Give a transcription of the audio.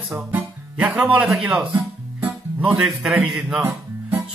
Co? Jak romole taki los. Nudy w telewizji dno.